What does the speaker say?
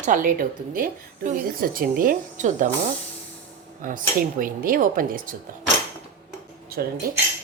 చాలా లేట్ అవుతుంది. 2 విజిల్స్ వచ్చింది, చూద్దాము. స్టీమ్ పోయింది, ఓపెన్ చేసి చూద్దాం. చూడండి.